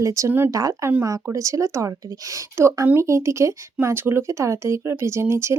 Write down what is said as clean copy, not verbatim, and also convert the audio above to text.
ছেলের জন্য ডাল আর মা করেছিল তরকারি। তো আমি এইদিকে মাছগুলোকে তাড়াতাড়ি করে ভেজে নিচ্ছিলাম।